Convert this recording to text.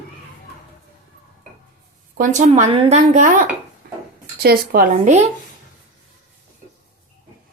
కొంచెం మందంగా చేసుకోవాలండి.